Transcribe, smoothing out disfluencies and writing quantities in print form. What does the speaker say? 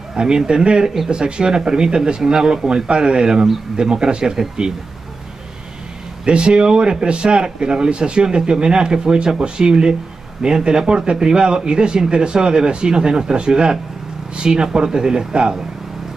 A mi entender, estas acciones permiten designarlo como el padre de la democracia argentina. Deseo ahora expresar que la realización de este homenaje fue hecha posible mediante el aporte privado y desinteresado de vecinos de nuestra ciudad, sin aportes del Estado.